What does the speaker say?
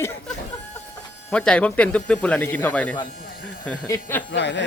หัวใจผมเต้นตึ๊บๆพุ่นละนี่กินเข้าไปเนี่ย ร่อยเลย